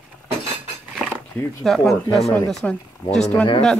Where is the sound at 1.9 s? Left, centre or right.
Centre.